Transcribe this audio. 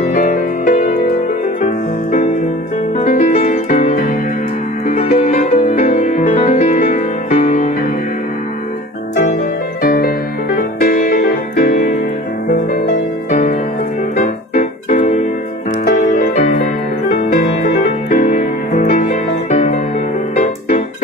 (no speech)